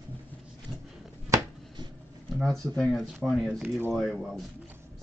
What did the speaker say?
And that's the thing that's funny is Eloy will.